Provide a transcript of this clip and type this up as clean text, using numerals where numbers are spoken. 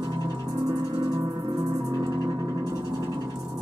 (no speech)